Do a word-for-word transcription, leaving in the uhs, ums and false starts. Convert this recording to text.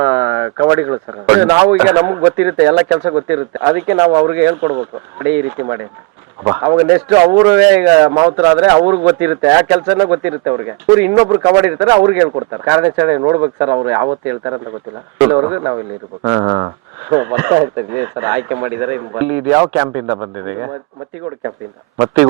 ಕಬಡ್ಡಿಗಳು sir. ನಾವು ಈಗ ನಮ್ಗೆ ಗೊತ್ತಿರುತ್ತೆ, ಎಲ್ಲ ಕೆಲಸ ಗೊತ್ತಿರುತ್ತೆ. ಅದಕ್ಕೆ ನಾವು ಅವ್ರಿಗೆ ಹೇಳ್ಕೊಡ್ಬೇಕು, ಅದೇ ಈ ರೀತಿ ಮಾಡಿ ಅಂತ. ಅಬ್ಬಾ. ಅವಾಗ ನೆಕ್ಸ್ಟ್ ಅವರು ಈಗ ಮಾವುತರಾದ್ರೆ ಅವ್ರಿಗೆ ಗೊತ್ತಿರುತ್ತೆ, ಆ ಕೆಲಸನ ಗೊತ್ತಿರುತ್ತೆ ಅವ್ರಿಗೆ. ಅವ್ರು ಇನ್ನೊಬ್ರು ಕಬಡ್ಡಿ ಇರ್ತಾರೆ, ಅವ್ರಿಗೆ ಹೇಳ್ಕೊಡ್ತಾರೆ. ಕಾರ್ಯಾಚರಣೆ ನೋಡ್ಬೇಕು ಸರ್, ಅವ್ರು ಯಾವತ್ತು ಹೇಳ್ತಾರೆ ಅಂತ ಗೊತ್ತಿಲ್ಲ. ಇಲ್ಲಿವರೆಗೂ ನಾವು ಇಲ್ಲಿ ಇರ್ಬೇಕು. ಹಾ ಹಾ ಬರ್ತಾ ಇರ್ತಾರೆ ಸರ್, ಆಯ್ಕೆ ಮಾಡಿದಾರೆ ಇನ್ನು. ಇಲ್ಲಿ ಇದು ಯಾವ ಕ್ಯಾಂಪ್ ಇಂದ ಬಂದಿದೆ ಈಗ? ಮ- ಮತ್ತಿಗೋಡು ಕ್ಯಾಂಪಿಂದ. ಮತ್ತೆ.